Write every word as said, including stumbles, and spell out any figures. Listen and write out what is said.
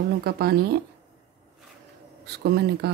चावलों का पानी है उसको मैं निकाल।